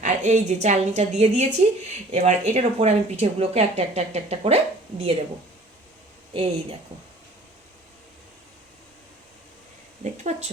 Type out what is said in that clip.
আর এই যে চালনিটা দিয়ে দিয়েছি, এবার এটার ওপর আমি পিঠেগুলোকে একটা একটা একটা একটা করে দিয়ে দেবো। এই দেখো, দেখতে পাচ্ছ?